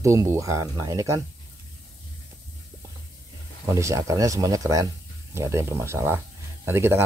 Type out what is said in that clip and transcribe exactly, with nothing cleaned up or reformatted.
tumbuhan. Nah, ini kan kondisi akarnya semuanya keren, nggak ada yang bermasalah. Nanti kita akan